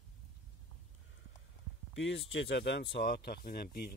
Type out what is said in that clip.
Biz gecədən saat təxminən 1.